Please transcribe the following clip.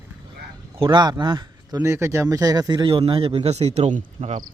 โคราชนะ ตัวนี้ก็จะไม่ใช่คัสซีรถยนต์นะ จะเป็นคัสซีตรงนะครับ